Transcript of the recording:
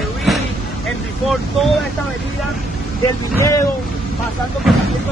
En Before, toda esta avenida del Viñedo, pasando por la